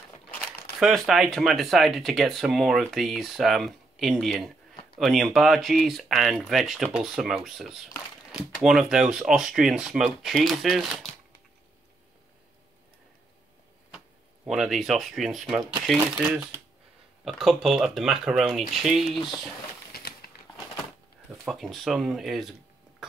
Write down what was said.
First item, I decided to get some more of these Indian onion bhajis and vegetable samosas. One of those Austrian smoked cheeses. One of these Austrian smoked cheeses. A couple of the macaroni cheese. The fucking sun is